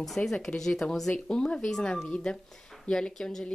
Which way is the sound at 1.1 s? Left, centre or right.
Left.